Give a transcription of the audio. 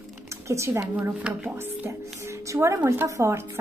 che ci vengono proposte. Ci vuole molta forza.